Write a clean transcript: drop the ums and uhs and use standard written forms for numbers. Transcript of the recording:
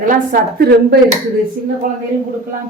இதெல்லாம் சத்து ரொம்ப இருக்குது. சின்ன குழந்தைகளும் கொடுக்கலாம்.